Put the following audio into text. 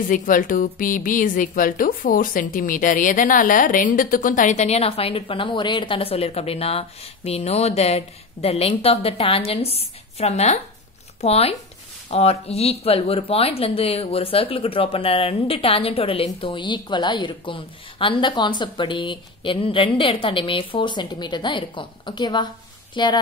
Is equal to PB is equal to 4 centimeter. எதனால ரெண்டுத்துக்கும் தனித்தனியா நான் ஃபைண்ட் அவுட் பண்ணாம ஒரே இடத்தாண்ட சொல்லியிருக்கேன் அப்படின்னா, we know that the length of the tangents from a point are equal. ஒரு பாயிண்ட்ல இருந்து ஒரு சர்க்கிளுக்கு டிரா பண்ண ரெண்டு டேஞ்சன்ட்டோட லென்த்தும் ஈக்குவலா இருக்கும். அந்த கான்செப்ட் படி ரெண்டு இடத்தாண்டையுமே 4 சென்டிமீட்டர் தான் இருக்கும். ஓகேவா? கிளியரா?